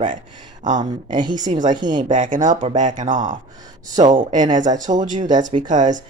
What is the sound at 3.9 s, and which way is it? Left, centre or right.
Speech, centre.